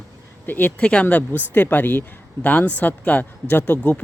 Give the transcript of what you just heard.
তো এর থেকে আমরা বুঝতে পারি দান সদকা যত গোপন।